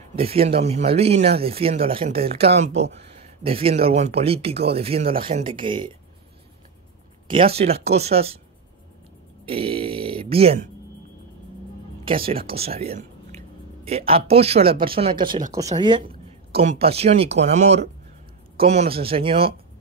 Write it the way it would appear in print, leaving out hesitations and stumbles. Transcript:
Defiendo a mis Malvinas, defiendo a la gente del campo, defiendo al buen político, defiendo a la gente que hace las cosas bien, que hace las cosas bien. Apoyo a la persona que hace las cosas bien, con pasión y con amor, como nos enseñó.